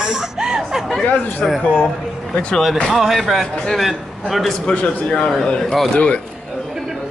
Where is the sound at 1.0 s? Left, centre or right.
Left.